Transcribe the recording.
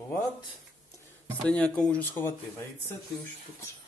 Stejně jako můžu schovat ty vejce, ty už potřebuji.